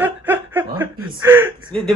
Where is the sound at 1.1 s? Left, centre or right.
Centre.